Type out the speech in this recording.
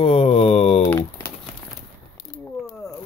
Whoa. Whoa.